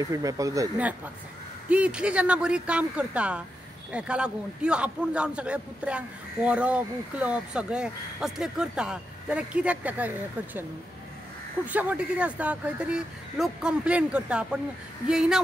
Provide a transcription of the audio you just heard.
Benefit मेळपाक जाय. मेळपाक जाय. ती इतली जेन्ना बरी काम करता हेका लागून ती आपूण जावन सगळे कुत्र्यांक व्हरप उखलप सगळें असलें करता जाल्यार कित्याक ताका हें करचें न्हू. खुबशे फावटी कितें आसता, खंय तरी लोक कंप्लेन करता पण येयना.